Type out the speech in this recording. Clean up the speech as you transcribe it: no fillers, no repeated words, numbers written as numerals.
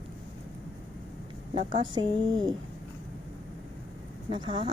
แล้วก็ C นะคะ